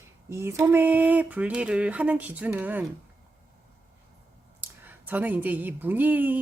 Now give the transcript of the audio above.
이 소매 분리를 하는 기준은 저는 이제 이 무늬